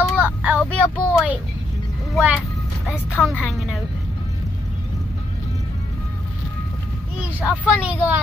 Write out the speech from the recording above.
It'll be a boy with his tongue hanging out. He's a funny guy.